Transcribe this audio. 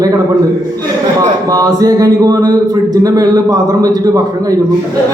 കിടപ്പുണ്ട്. ഭാസിയൊക്കെ എനിക്ക് തോന്നുന്നു ഫ്രിഡ്ജിന്റെ മേളിൽ പാത്രം വെച്ചിട്ട് ഭക്ഷണം കഴിക്കുന്നു.